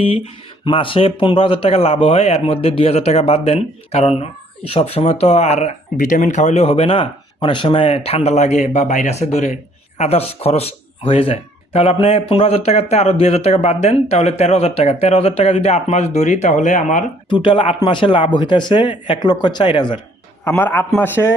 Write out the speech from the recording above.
মাসে 15,000 টাকা লাভ হয়, এর মধ্যে 2,000 টাকা বাদ দেন, কারণ সবসময় তো আর ভিটামিন খাওয়াইলেও হবে না, অনেক সময় ঠান্ডা লাগে বা ভাইরাসে ধরে আদার্স খরচ হয়ে যায়। তাহলে আপনি 15,000 টাকাতে আরও 2,000 টাকা বাদ দেন, তাহলে 13,000 টাকা। 13,000 টাকা যদি 8 মাস ধরি, তাহলে আমার টোটাল 8 মাসে লাভ হইতেছে 1,04,000। আমার 8 মাসে।